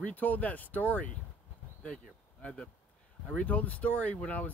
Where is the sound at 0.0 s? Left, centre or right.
Left.